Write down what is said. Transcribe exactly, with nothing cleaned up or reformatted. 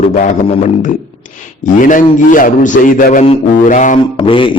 பாகம் அமர்ந்து இணங்கி அருள் செய்தவன் ஊராம். அப்படியே.